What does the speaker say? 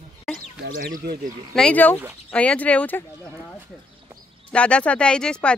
નહીં જવું, અહીંયા જ રહેવું છે. દાદા સાથે આવી જઈશ પાછી.